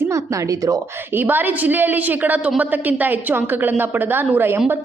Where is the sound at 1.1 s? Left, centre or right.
Right.